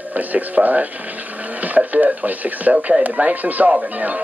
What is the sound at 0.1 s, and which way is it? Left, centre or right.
Speech, right.